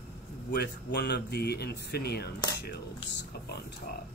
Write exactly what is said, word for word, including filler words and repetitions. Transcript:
With one of the Infinion shields up on top.